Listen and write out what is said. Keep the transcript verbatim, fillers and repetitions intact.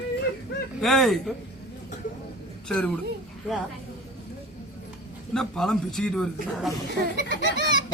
ஏய், சரி விடு. ஏன்? என்ன பழம் பிச்சுக்கிட்டு வருது?